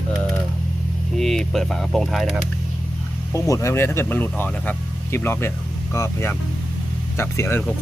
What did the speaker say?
ที่เปิดฝากระโปรงท้ายนะครับ พวกหมุดอะไรพวกนี้ถ้าเกิดมันหลุดออกนะครับกิ๊บล็อกเนี่ยก็พยายาม จับเสียบให้มัน